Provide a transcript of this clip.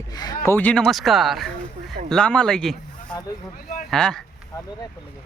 फौजी नमस्कार. लांब आलाय की? हा.